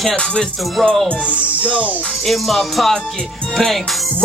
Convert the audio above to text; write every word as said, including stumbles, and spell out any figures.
Can't twist the roll. Dough in my pocket, bank.